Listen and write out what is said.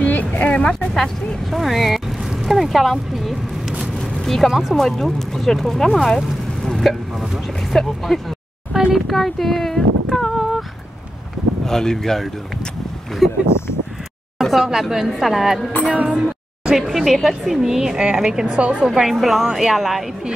Puis moi, je me suis acheté genre comme un calendrier. Puis il commence au mois d'août, puis je le trouve vraiment hot. J'ai pris ça. Olive Garden, encore! Olive Garden. The best. Encore la bonne salade. Miam. J'ai pris des rotini avec une sauce au vin blanc et à l'ail. Puis